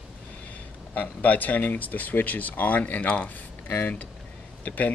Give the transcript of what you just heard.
By turning the switches on and off, and depending